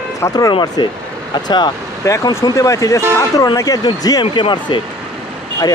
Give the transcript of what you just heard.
ছাত্ররা মারছে। আচ্ছা, তো এখন শুনতে পাচ্ছি যে ছাত্ররা নাকি একজন জিএমকে মারছে। আরে।